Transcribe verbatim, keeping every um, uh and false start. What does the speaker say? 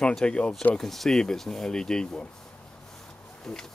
Trying to take it off so I can see if it's an L E D one. But